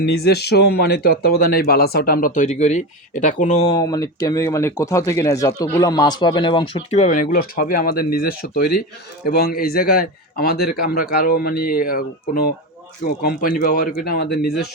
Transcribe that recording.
নিজস্ব মানে তত্ত্বাবধানে এই বালাচাওটা আমরা তৈরি করি। এটা কোনো মানে মানে কোথাও থেকে নয়, যতগুলো মাছ পাবেন এবং শুটকি পাবেন এগুলো সবই আমাদের নিজস্ব তৈরি। এবং এই জায়গায় আমরা কারো মানে কোনো কোম্পানি ব্যবহার করি না, আমাদের নিজস্ব।